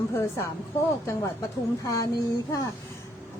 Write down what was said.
ำเภอสามโคกจังหวัดปทุมธานีค่ะ